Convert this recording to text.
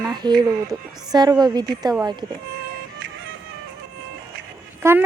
ಹೇಳುವುದು ಸರ್ವವಿದಿತವಾಗಿದೆ. ಕನ್ನಡ.